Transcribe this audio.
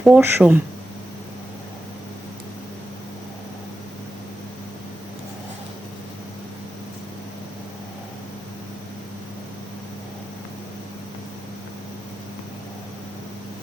পশম।